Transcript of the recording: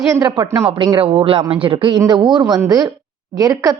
ராஜேந்திரப்பட்டினம் அப்படிங்கிற ஊரில் அமைஞ்சிருக்கு. இந்த ஊர் வந்து எருக்க.